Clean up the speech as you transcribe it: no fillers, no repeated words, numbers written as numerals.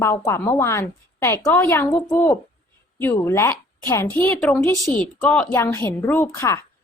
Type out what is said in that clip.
บากว่าเมื่อวาน แต่ก็ยังวูบๆ อยู่และแขนที่ตรงที่ฉีดก็ยังเห็นรูปค่ะ